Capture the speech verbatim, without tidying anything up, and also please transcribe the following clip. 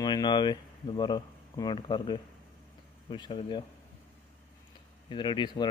समझ ना आवे दोबारा कमेंट करके पूछ सकते हो। इधर रेडियस वगैरह।